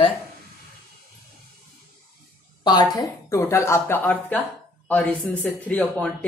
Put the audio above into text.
Part है total आपका अर्थ का, और इसमें से 3/10।